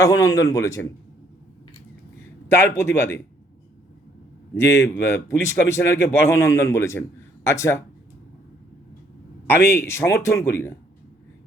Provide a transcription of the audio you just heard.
বরাহনন্দন বলেছেন, তার প্রতিবাদে যে পুলিশ কমিশনারকে বরাহনন্দন বলেছেন। আচ্ছা, আমি সমর্থন করি না।